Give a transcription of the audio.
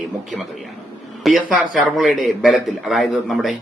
മുഖ്യമന്ത്രിയാണ്. YSR ശർമിളയുടെ ബലത്തിൽ, അതായത് നമ്മുടെ